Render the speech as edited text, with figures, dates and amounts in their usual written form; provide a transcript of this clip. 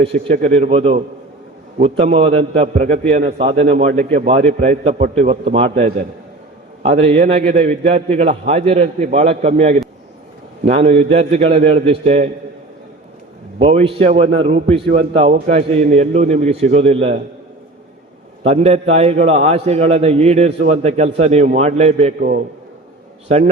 ಶಿಕ್ಷಕರಿರ್ಬೋದು, ಉತ್ತಮವಾದಂಥ ಪ್ರಗತಿಯನ್ನು ಸಾಧನೆ ಮಾಡಲಿಕ್ಕೆ ಭಾರಿ ಪ್ರಯತ್ನ ಪಟ್ಟು ಇವತ್ತು ಮಾಡ್ತಾ ಇದ್ದಾರೆ. ಆದರೆ ಏನಾಗಿದೆ, ವಿದ್ಯಾರ್ಥಿಗಳ ಹಾಜರಾತಿ ಭಾಳ ಕಮ್ಮಿ ಆಗಿದೆ. ನಾನು ವಿದ್ಯಾರ್ಥಿಗಳಲ್ಲಿ ಹೇಳೋದಿಷ್ಟೇ, ಭವಿಷ್ಯವನ್ನು ರೂಪಿಸುವಂಥ ಅವಕಾಶ ಇನ್ನು ಎಲ್ಲೂ ನಿಮಗೆ ಸಿಗೋದಿಲ್ಲ. ತಂದೆ ತಾಯಿಗಳ ಆಸೆಗಳನ್ನು ಈಡೇರಿಸುವಂಥ ಕೆಲಸ ನೀವು ಮಾಡಲೇಬೇಕು. ಸಣ್ಣ.